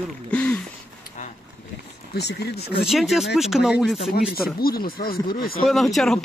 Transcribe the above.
По секрету скажу, Зачем тебе вспышка на улице, мистер? Буду, но сразу говорю, если Она у тебя.